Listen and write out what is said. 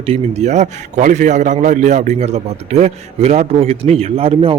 Team India qualify ஆகுறாங்களா இல்லையா அப்படிங்கிறத பார்த்துட்டு விராட், ரோஹித்னு எல்லாருமே.